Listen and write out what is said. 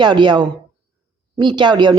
จ้าเดียว มีเจ้าเดียว